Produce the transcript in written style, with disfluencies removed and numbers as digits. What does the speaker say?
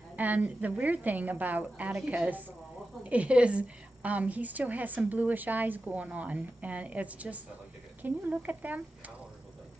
And the weird thing about Atticus is he still has some bluish eyes going on, and it's just, can you look at them?